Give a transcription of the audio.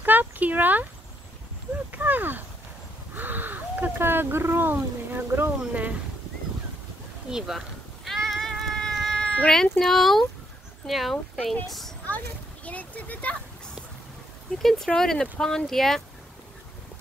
Up, Kira. Look up. Какая огромная, огромная ива. Grant, no. No, thanks. Okay, I'll just feed it to the ducks. You can throw it in the pond, yeah.